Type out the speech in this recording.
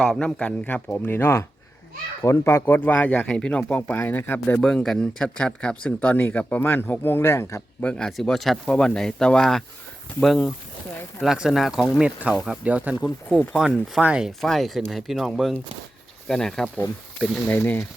อบน้ำกันครับผมนี่เนาะ ผลปรากฏว่าอยากให้พี่น้องป้องปายนะครับ ได้เบิ่งกันชัดๆครับ ซึ่งตอนนี้กับประมาณ6 โมงแลงครับเบิ่งอาจสิบ่ชัดเพราะวันไหนแต่ว่า เบิ่ง สวยค่ะ ลักษณะของเม็ดเขาครับ เดี๋ยวท่านคุณครู่พ่อนฝ้ายขึ้นให้พี่น้องเบิ่ง กันนะครับ ผมเป็นยังไงแน่